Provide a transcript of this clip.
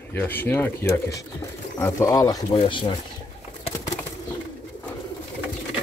Jaśniaki jakieś. A to Ala chyba jaśniaki.